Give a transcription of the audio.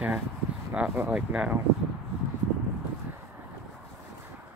Not like now.